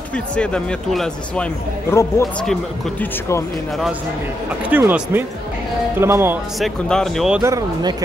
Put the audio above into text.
Fit 7 je tule s svojim robotskim kotičkom in raznimi aktivnostmi. Tule imamo sekundarni oder, neke.